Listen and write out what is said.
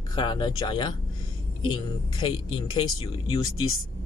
Kelana Jaya in case you use this.